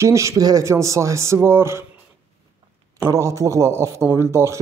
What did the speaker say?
Geniş bir həyətyan sahəsi var. Rahatlıqla avtomobil daxil.